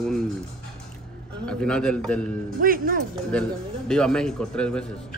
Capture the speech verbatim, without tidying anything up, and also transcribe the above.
Un, al final del, del, Wait, no. del Viva México tres veces.